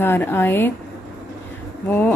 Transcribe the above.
घर आए। वो।